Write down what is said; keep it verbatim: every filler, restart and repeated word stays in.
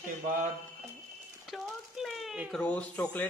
के बाद चॉकलेट, एक रोज चॉकलेट।